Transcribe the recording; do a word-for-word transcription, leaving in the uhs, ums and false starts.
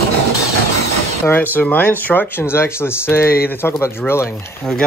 All right, so my instructions actually say, they talk about drilling. I've got